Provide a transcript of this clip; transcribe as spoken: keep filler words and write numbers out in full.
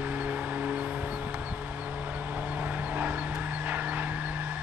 (no speech)